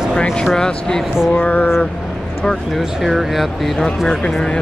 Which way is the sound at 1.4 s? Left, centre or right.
Left.